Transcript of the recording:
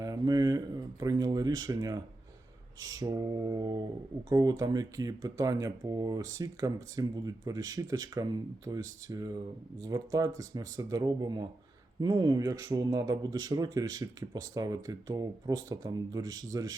Ми прийняли рішення, що у кого там які питання по сіткам, цим будуть по решіточкам, тобто звертайтесь, ми все доробимо. Ну, якщо треба буде широкі решітки поставити, то просто там за.